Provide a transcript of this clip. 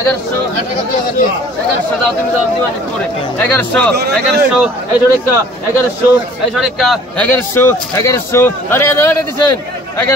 1100, 1100, যাও তুমি যাও দিওয়ানি পরে। 1100, 1100, এই জোড়িকা, 1100, এই জোড়িকা, 1100, 1100। আরে আরে দিছেন।